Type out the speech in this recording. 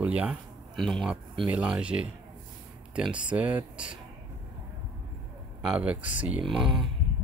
Koulye a, nou ap melanje thinset avèk siman.